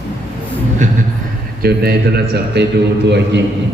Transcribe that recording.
จนในโทรศัพท์ไปดูตัวจริง